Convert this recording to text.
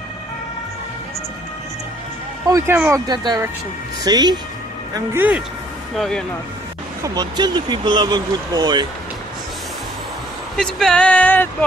Oh, we can walk that direction. See? I'm good. No, you're not. Come on, tell the people I'm a good boy. It's bad boy.